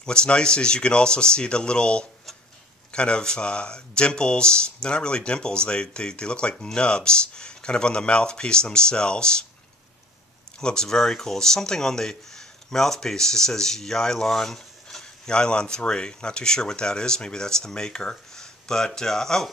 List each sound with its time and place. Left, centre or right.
0.0 s speech: centre
10.6 s speech: centre